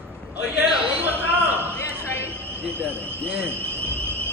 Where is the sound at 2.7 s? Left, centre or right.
Right.